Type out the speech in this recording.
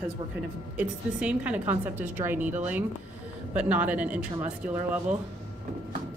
Because we're kind of, it's the same kind of concept as dry needling, but not at an intramuscular level.